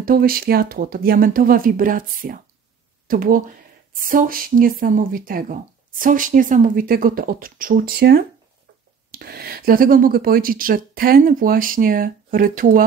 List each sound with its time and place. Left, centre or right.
0.0 s a woman's voice: right